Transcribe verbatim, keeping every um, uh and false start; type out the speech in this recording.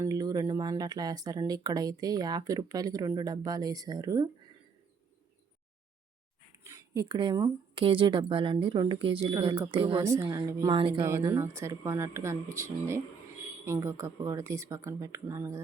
రెండు మాన్లు అట్లా వేస్తారండి. ఇక్కడైతే యాభై రూపాయలకి రెండు డబ్బాలు వేశారు. ఇక్కడేమో కేజీ డబ్బాలండి. రెండు కేజీలు కలిపితే కానీ మానిక అవ్వదు. నాకు సరిపోనట్టుగా అనిపించింది. ఇంకో కప్పు కూడా తీసి పక్కన పెట్టుకున్నాను కదా.